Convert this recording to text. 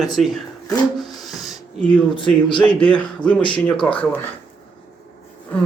Цей пол, і цей вже йде вимощення кахелем.